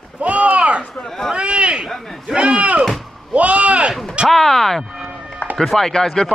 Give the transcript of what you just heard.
4, 3, 2, 1. Time. Good fight, guys. Good fight.